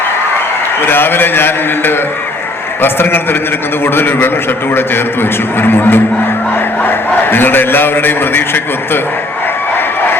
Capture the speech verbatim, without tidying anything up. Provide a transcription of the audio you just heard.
രാവിലെ ഞാൻ എന്റെ വസ്ത്രങ്ങൾ തിരഞ്ഞെടുക്കുന്നത് കൂടുതൽ ഒരു വെള്ള ഷർട്ട് കൂടെ ചേർത്ത് വെച്ചു, ഒരു മുണ്ടും. നിങ്ങളുടെ എല്ലാവരുടെയും പ്രതീക്ഷയ്ക്കൊത്ത്.